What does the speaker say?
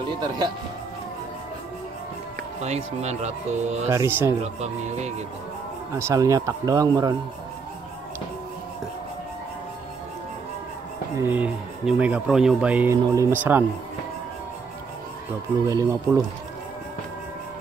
Liter ya. Paling 900 garisnya itu. Berapa mili gitu. Asalnya tak doang meron. Nih New Mega Pro nyobain oli mesran 20W50.